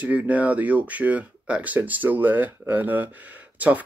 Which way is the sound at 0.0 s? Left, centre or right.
Centre.